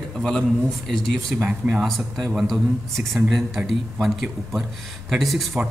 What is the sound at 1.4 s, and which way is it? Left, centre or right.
Speech, centre.